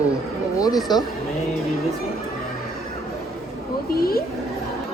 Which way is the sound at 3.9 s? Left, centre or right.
Left.